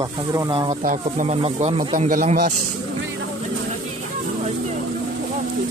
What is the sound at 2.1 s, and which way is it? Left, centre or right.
Speech, right.